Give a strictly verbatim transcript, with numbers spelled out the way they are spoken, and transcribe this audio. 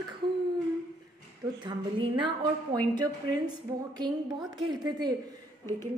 Home. तो Thumbelina और pointer Prince king बहुत खेलते थे, लेकिन।